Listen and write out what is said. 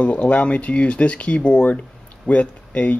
Will allow me to use this keyboard with a